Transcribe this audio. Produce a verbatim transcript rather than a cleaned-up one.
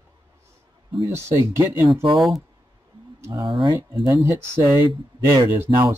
Let me just say get info. All right, and then hit save. There it is. Now it's